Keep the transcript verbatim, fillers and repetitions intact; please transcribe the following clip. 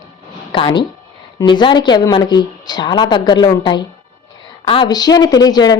కానీ నిజానికి అవి మనకి చాలా దగ్గరలో ఉంటాయి. ఆ విషయాన్ని తెలియజేయడానికి.